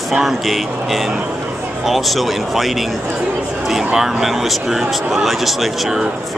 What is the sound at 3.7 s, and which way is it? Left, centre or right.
Speech, centre.